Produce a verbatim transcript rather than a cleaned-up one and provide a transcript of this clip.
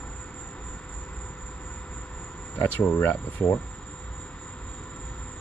That's where we were at before.